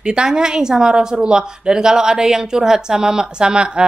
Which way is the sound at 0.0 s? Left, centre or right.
Right.